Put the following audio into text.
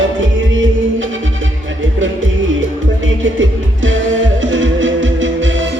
ทีวี อดีตรุ่นพี่คนนี้คิดถึงเธอ